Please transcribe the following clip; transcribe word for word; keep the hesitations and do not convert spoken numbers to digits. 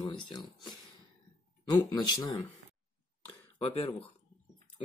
Сделал. Ну, начинаем. Во-первых,